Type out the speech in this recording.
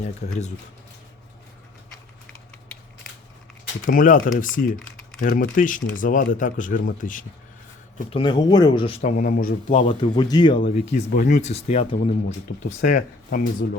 Яка грязюка. Акумулятори всі герметичні, завади також герметичні. Тобто не говорю вже, що там вона може плавати в воді, але в якійсь багнюці стояти вони можуть. Тобто все там ізольовано.